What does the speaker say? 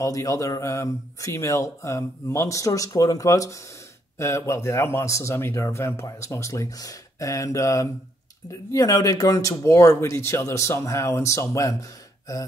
All the other female monsters, quote unquote. Well, they are monsters. I mean, they're vampires mostly. And, you know, they're going to war with each other somehow and somewhen.